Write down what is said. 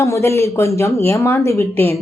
முதலில் கொஞ்சம் ஏமாந்து விட்டேன்.